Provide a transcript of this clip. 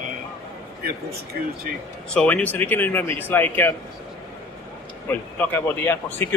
Airport security. So when you say retail environment, it's like, well, talk about the airport security.